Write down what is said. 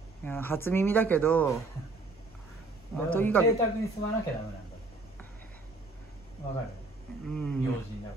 いや、初耳だけど、まあ、とにかく邸宅に住まなきゃダメなんだって。わかる？うん。要人だ。